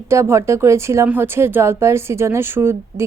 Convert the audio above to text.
ভর্তা করেছিলাম হচ্ছে জলপাইয়ের সিজনের শুরুর দিকে।